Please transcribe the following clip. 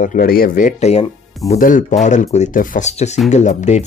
அவர்களுடைய வேட்டையன் முதல் பாடல் குறித்த first single update.